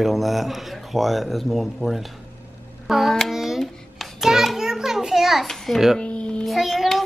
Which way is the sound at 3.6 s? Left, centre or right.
Centre.